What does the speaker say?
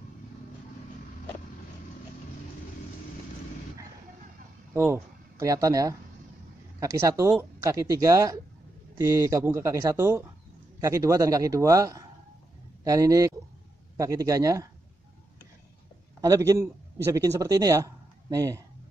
Tuh, kelihatan ya. Kaki satu, kaki tiga digabung ke kaki satu, kaki dua dan kaki dua. Dan ini kaki tiganya. Anda bisa bikin seperti ini ya. Nih.